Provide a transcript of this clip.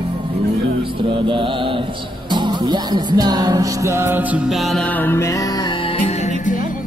Буду страдать. Я не знаю, что у тебя на уме.